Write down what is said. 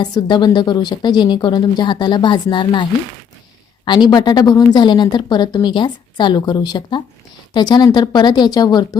गॅससुद्धा बंद करू शकता, जेणेकरून तुमच्या हाताला भाजणार नाही. आणि बटाटा भरून झाल्यानंतर परत तुम्ही गॅस चालू करू शकता. त्याच्यानंतर परत याच्यावरतून.